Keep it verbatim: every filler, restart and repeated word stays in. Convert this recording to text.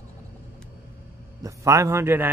The five hundred